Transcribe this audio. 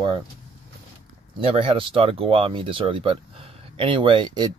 Never had a starter gourami this early, but anyway, it